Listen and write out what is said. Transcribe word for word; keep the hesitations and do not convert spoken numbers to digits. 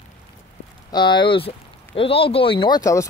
Uh, it was, it was all going north of us.